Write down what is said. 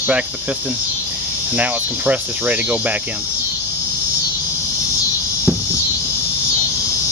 Back the piston, and now it's compressed, it's ready to go back in.